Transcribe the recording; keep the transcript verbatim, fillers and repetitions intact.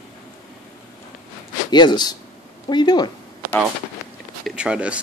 He has this. What are you doing? Oh, it tried to